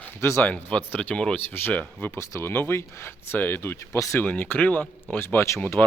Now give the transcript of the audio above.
Дизайн в 23-му році вже випустили новий. Це йдуть посилені крила. Ось бачимо два.